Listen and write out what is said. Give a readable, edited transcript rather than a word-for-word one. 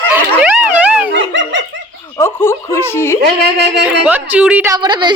ও খুব খুশি। ও চুড়িটা পরে।